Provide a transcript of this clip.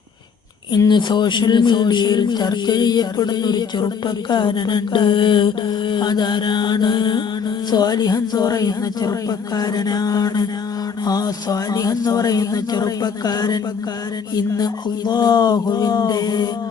ഇന്ന് സോഷ്യൽ മീഡിയയിൽ ചർച്ച ചെയ്യപ്പെടുന്ന ഒരു ചെറുപ്പക്കാരനുണ്ട്. അതാരാണ്? സ്വാലിഹ് എന്ന് പറയുന്ന ചെറുപ്പക്കാരനാണ്. ആ സ്വാലിഹ് എന്ന് പറയുന്ന ചെറുപ്പക്കാരൻ ഇന്ന് അള്ളാഹുവിന്റെ